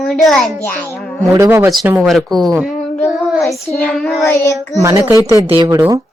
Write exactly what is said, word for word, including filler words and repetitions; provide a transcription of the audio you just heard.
మూడో అధ్యాయము మూడవ వచనము వరకు. మూడవ వచనము వరకు. మనకైతే దేవుడు.